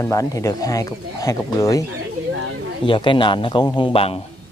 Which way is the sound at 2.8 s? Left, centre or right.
Centre.